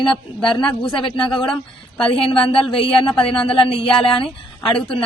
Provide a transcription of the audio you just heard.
ధర్నా కూసబెట్టినాక కూడా 1500 1000 అన్న 1500 అన్న ఇయ్యాలి అని అడుగుతున్నారు.